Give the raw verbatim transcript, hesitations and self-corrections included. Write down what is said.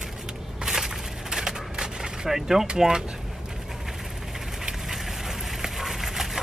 I don't want